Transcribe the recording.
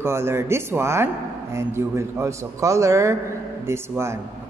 Color this one, and you will also color this one.